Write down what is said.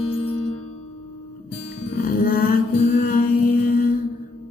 I like it right here.